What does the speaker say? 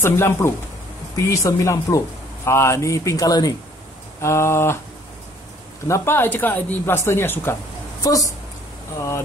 90 P90. Ah, ni pink color ni. Kenapa I cakap ni blaster ni I suka? First,